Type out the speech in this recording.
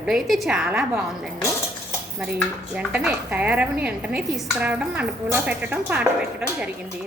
అయితే చాలా బాగుందండి. మరి వెంటనే తయారవని వెంటనే తీసుకురావడం, మండపంలో పెట్టడం, పాట పెట్టడం జరిగింది.